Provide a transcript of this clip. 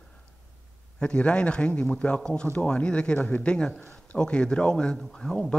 Die reiniging die moet wel constant door. En iedere keer als je dingen, ook in je dromen, gewoon.